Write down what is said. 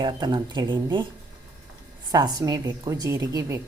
ಹೇಳ್ತಾನಂತ ಹೇಳೀನಿ. ಸಾಸ್ವೆ ಬೇಕು, ಜೀರಿಗೆ ಬೇಕು.